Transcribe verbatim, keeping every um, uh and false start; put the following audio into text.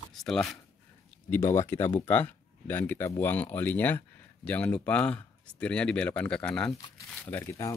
Setelah di bawah kita buka dan kita buang olinya, jangan lupa setirnya dibelokkan ke kanan agar kita